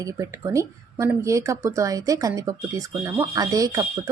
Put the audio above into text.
పెట్టుకొని మనం ఏ కప్పుతో అయితే కందిపప్పు తీసుకున్నామో అదే కప్పుతో.